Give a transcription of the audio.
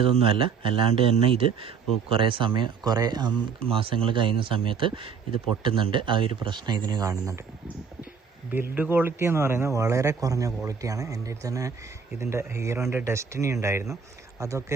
ഇതൊന്നുമല്ല, അല്ലാണ്ട് തന്നെ ഇത് കുറേ സമയം, കുറേ മാസങ്ങൾ കഴിയുന്ന സമയത്ത് ഇത് പൊട്ടുന്നുണ്ട്. ആ ഒരു പ്രശ്നം ഇതിന് കാണുന്നുണ്ട്. ബിൽഡ് ക്വാളിറ്റി എന്ന് പറയുന്നത് വളരെ കുറഞ്ഞ ക്വാളിറ്റിയാണ്. എന്റെ തന്നെ ഇതിന്റെ ഹീറോന്റെ ഡെസ്റ്റിനി ഉണ്ടായിരുന്നു. അതൊക്കെ.